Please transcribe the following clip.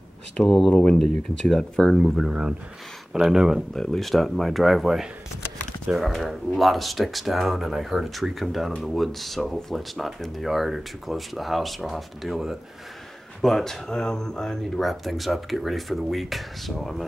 Still a little windy. You can see that fern moving around. But I know at least out in my driveway, there are a lot of sticks down, and I heard a tree come down in the woods, so hopefully it's not in the yard or too close to the house, or I'll have to deal with it. But I need to wrap things up, get ready for the week, so I'm